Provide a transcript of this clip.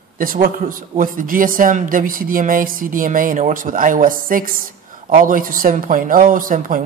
This works with the GSM, WCDMA, CDMA, and it works with iOS 6 all the way to 7.0, 7.1,